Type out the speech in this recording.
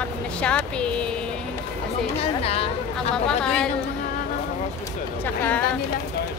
Kami na shopping. Kasi Mahal na. Ang mamahal. Ng mga Tsaka nila.